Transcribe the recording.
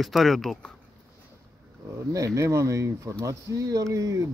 Стариот долг? Не, немаме информации, али.